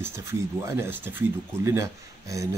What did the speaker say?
تستفيد وأنا أستفيد وكلنا.